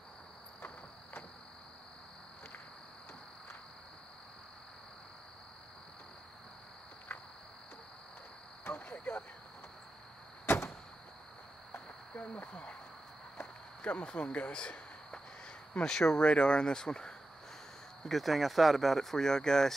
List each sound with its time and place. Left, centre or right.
8.6 s cricket: left
10.4 s door: left
12.2 s speech: left
13.4 s a sound: left
14.0 s speech: left
14.5 s a sound: left
15.8 s speech: centre
16.2 s speech: left
18.0 s speech: centre